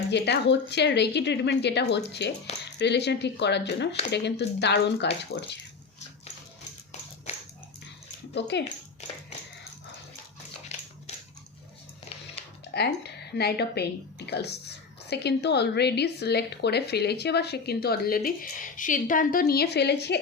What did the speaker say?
যেটা হচ্ছে reiki treatment যেটা হচ্ছে রিলেশন ঠিক করার জন্য, সেটা কিন্তু দারুণ কাজ করছে। Okay, and Knight of Pentacles, সে কিন্তু অলরেডি সিলেক্ট করে ফেলেছে বা সে কিন্তু অলরেডি সিদ্ধান্ত নিয়ে ফেলেছে।